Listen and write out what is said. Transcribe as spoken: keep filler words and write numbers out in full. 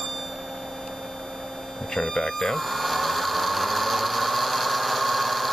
Turn it back down.